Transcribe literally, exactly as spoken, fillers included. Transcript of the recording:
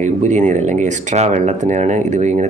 ഉപരിനീര് അല്ലെങ്കിൽ എക്സ്ട്രാ വെള്ളത്തിനാണ് ഇതുവഴി ഇങ്ങനെ.